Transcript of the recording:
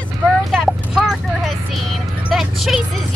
Bird that Parker has seen that chases